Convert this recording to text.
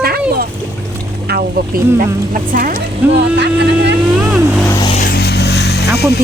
เอาบ่เป็นนะมันช้า เอาคุณ